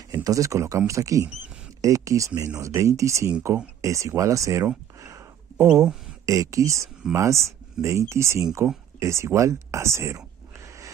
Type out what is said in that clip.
Entonces colocamos aquí x menos 25 es igual a 0 o x más 25 es igual a 0.